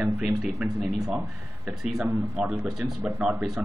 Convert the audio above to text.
Can frame statements in any form. Let's see some model questions, but not based on